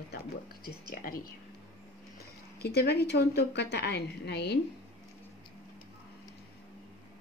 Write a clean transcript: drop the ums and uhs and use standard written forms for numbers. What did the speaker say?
Tak buat kerja setiap hari. Kita bagi contoh perkataan lain.